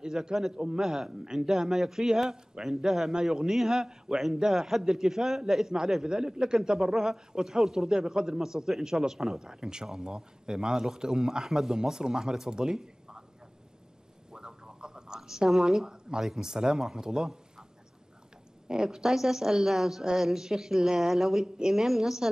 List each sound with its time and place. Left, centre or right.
0.0 s speech: centre
14.3 s a sound: centre
15.1 s a woman's voice: centre
18.7 s speech: centre